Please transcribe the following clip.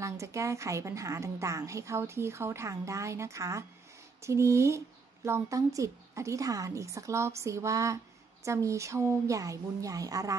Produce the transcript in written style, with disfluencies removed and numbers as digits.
ลังจะแก้ไขปัญหาต่างๆให้เข้าที่เข้าทางได้นะคะ ทีนี้ลองตั้งจิตอธิษฐานอีกสักรอบซิว่าจะมีโชคใหญ่บุญใหญ่อะไร